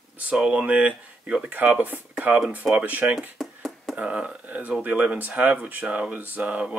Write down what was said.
Sole on there. You got the carbon fiber shank, as all the 11s have, which was one